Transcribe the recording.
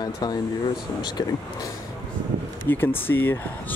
Italian viewers, I'm just kidding. You can see